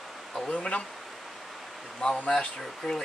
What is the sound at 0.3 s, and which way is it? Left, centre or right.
Speech, left.